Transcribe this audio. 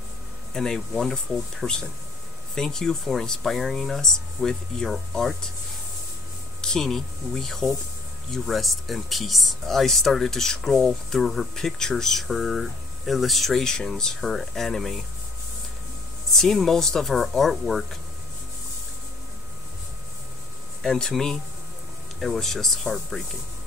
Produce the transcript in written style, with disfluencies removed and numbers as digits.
And a wonderful person. Thank you for inspiring us with your art. Keeny, we hope you rest in peace. I started to scroll through her pictures, her illustrations, her anime. Seeing most of her artwork, and to me, it was just heartbreaking.